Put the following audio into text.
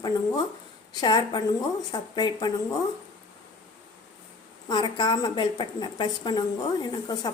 பண்ணுங்க, ஷேர் பண்ணுங்க, சப்ஸ்கிரைப் பண்ணுங்க. மறக்காமல் பெல் பட்டனை ப்ரெஸ் பண்ணுங்க. எனக்கு.